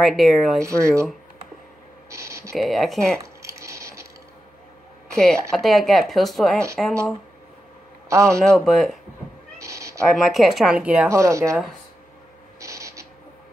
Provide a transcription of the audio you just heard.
Right there, like for real. Okay, I can't. Okay, I think I got pistol ammo. I don't know, but alright, my cat's trying to get out. Hold up, guys.